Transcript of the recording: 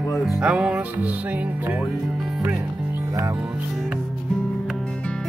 I want us to sing to the friends that I once knew.